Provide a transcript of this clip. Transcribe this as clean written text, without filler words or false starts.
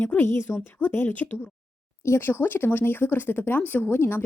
Круїзу, готелю чи туру. І якщо хочете, можна їх використати прямо сьогодні на.